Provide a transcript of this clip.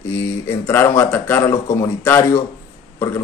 Y entraron a atacar a los comunitarios, porque